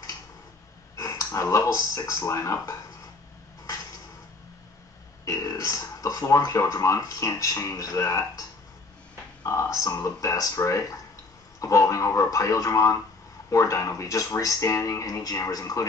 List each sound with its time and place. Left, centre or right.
0.9 s a sound: left
1.6 s speech: left
5.2 s speech: left